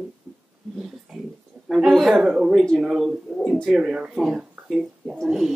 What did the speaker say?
And we have an original interior from him.